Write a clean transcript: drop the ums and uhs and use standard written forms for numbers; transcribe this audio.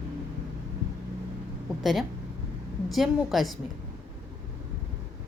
ഉത്തരം ജമ്മു കാശ്മീർ.